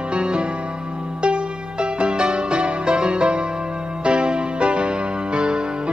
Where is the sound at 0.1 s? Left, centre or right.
Right.